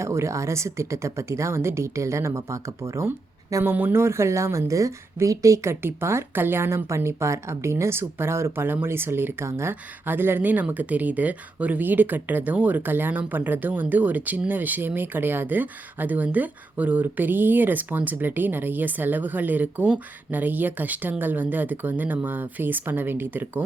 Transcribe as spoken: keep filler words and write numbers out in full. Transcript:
ஒரு அரசு திட்டத்தை பற்றி தான் வந்து டீட்டெயில்டாக நம்ம பார்க்க போகிறோம். நம்ம முன்னோர்கள்லாம் வந்து வீட்டை கட்டிப்பார் கல்யாணம் பண்ணிப்பார் அப்படின்னு சூப்பராக ஒரு பழமொழி சொல்லியிருக்காங்க. அதுலேருந்தே நமக்கு தெரியுது, ஒரு வீடு கட்டுறதும் ஒரு கல்யாணம் பண்ணுறதும் வந்து ஒரு சின்ன விஷயமே கிடையாது. அது வந்து ஒரு ஒரு பெரிய ரெஸ்பான்சிபிலிட்டி, நிறைய செலவுகள் இருக்கும், நிறைய கஷ்டங்கள் வந்து அதுக்கு வந்து நம்ம ஃபேஸ் பண்ண வேண்டியது இருக்கும்.